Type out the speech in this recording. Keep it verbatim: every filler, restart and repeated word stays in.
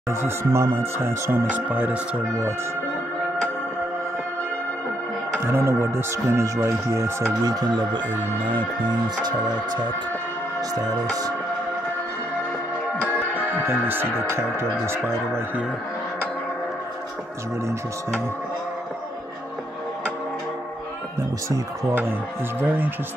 Is this Mama transform a spider or what? I don't know what this screen is right here. It's a weekend level eighty-nine Queen's Terra Tech status. Then we see the character of the spider right here. It's really interesting. Then we see it crawling. It's very interesting.